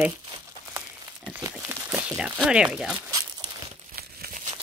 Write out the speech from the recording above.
Let's see if I can push it out. Oh, there we go.